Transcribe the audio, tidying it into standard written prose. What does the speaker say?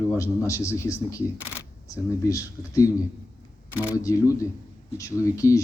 Переважно наші захисники — це найбільш активні молоді люди, і чоловіки, і